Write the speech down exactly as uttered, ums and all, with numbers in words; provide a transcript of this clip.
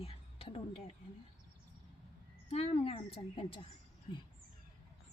เนี่ยถ้าโดนแดดเนี่ยนะ งามงามจังเป็นจ้ะนี่